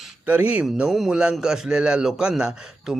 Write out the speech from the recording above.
तरीही 9 मुलांक असलेल्या लोकांना तुम्ही.